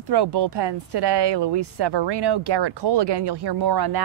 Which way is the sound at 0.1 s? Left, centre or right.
Right.